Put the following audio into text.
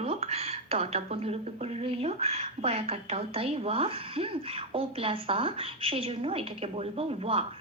তটা পূর্ণরূপে পড়ে রইল, বয়াকারটাও তাই ওয়া, ও প্লাস আ, সেজন্য এটাকে বলবো ওয়া।